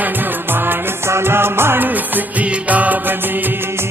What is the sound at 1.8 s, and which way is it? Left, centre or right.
Music, right.